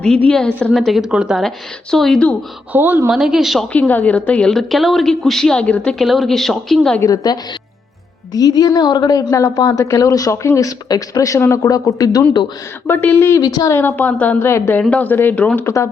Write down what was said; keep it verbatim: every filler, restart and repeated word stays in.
ದೀದಿಯ ಹೆಸರನ್ನೇ ತೆಗೆದುಕೊಳ್ತಾರೆ. So ಇದು hole ಮನೆಗೆ shocking ಆಗಿರುತ್ತೆ. ಎಲ್ಲರೂ ಕೆಲವರಿಗೆ ಖುಷಿ ಆಗಿರುತ್ತೆ, ಕೆಲವರಿಗೆ ಶಾಕಿಂಗ್ ಆಗಿರುತ್ತೆ. ದೀದಿಯನ್ನೇ ಹೊರಗಡೆ ಇಟ್ನಲ್ಲಪ್ಪ ಅಂತ ಕೆಲವರು ಶಾಕಿಂಗ್ ಎಕ್ಸ್ ಎಕ್ಸ್ಪ್ರೆಷನನ್ನು ಕೂಡ ಕೊಟ್ಟಿದ್ದುಂಟು. ಬಟ್ ಇಲ್ಲಿ ವಿಚಾರ ಏನಪ್ಪ ಅಂತ ಅಂದರೆ, at the end of the day Drone Pratap.